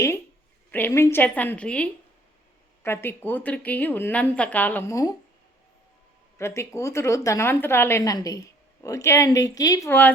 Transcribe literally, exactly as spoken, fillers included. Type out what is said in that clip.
ప్రేమించే తండ్రి ప్రతి కూతురికి ఉన్నంత కాలము ప్రతి కూతురు ధనవంతురాలేనండి. ఓకే అండి, కీప్ వాచ్.